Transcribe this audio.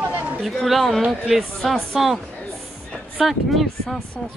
Du coup là on monte les 5500.